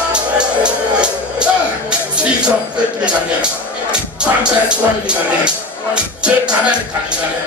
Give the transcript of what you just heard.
See some fake nigga name. Pampers boy nigga name. Fake American nigga name.